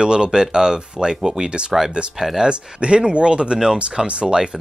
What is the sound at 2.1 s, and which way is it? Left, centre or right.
Speech, centre.